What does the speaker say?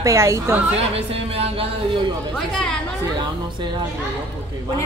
Pegadito. No sé, a veces me dan ganas de digo yo, a veces será o no será, digo yo, porque va.